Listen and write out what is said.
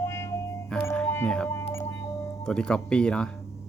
เนี่ยครับ ตัวที่ Copy เนาะ